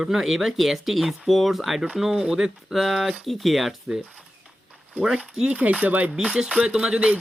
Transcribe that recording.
এবার কি ST sports, I don't know ওদের কি খেয়ে আসছে, ওরা কি খাইছে ভাই। বিশেষ করে তোমরা যদি এই